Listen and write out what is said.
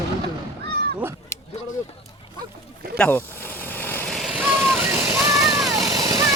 দেখো।